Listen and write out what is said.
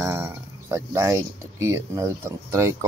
សាច់ដែកត្រគាកនៅទាំងត្រីក។